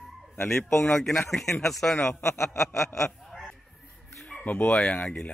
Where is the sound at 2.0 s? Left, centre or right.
Left.